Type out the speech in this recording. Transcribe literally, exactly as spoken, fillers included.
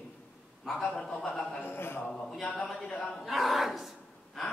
Maka bertobatlah kalian kepada Allah. Punya agama tidak kamu? Hah?